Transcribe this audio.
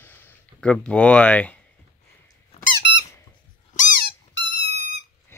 Good boy.